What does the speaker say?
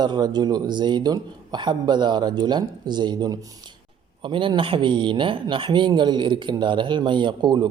ரஜுலு ஜெய்துன் வஹப்பதா ரஜுலன் ஜெய்துன். ஒமினன் நஹ்வீன, நஹ்வீங்களில் இருக்கின்றார்கள், மையகூலு.